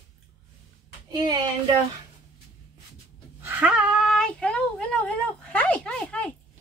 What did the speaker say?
And hi, hello, hello, hello, hi, hi, hi.